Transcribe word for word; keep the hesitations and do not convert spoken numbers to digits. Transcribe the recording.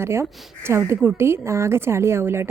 അറിയാം, ചവിട്ടിക്കൂട്ടി ആകെ ചളിയാവില്ല കേട്ടോ.